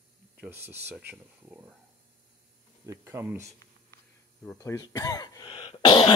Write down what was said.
Just this section of floor. It comes, the replace.